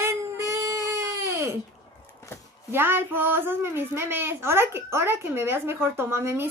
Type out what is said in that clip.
Ya, Elfos, hazme mis memes. Ahora que me veas mejor, tómame mis